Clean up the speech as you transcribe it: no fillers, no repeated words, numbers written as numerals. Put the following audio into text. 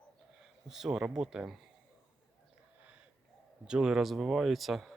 Ну все, работаем. Бджоли розвиваються.